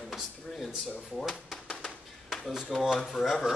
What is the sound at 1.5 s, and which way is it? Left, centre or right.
Bird, left.